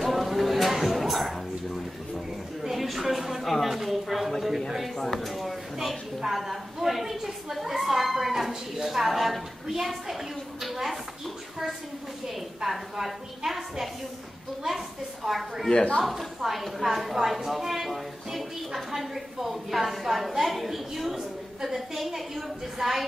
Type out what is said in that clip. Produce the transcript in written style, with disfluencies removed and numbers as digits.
How are you going to amplify that? Like we amplify. Thank you, Father. Lord, we just lift this offering up to you, Father. We ask that you bless each person who gave, Father God. We ask that you bless this offering, Yes. Multiply it, Father God, 10, 50, 100-fold, Father God. Let it be used for the thing that you have desired.